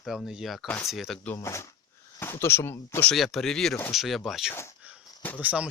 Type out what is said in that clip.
Певне, є акація, я так думаю. Ну, то, що я перевірив, то, що я бачу. Так само.